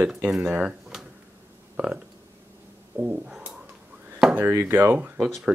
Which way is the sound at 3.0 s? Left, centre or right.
Right.